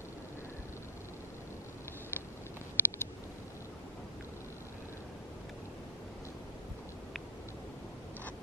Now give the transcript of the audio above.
(no speech)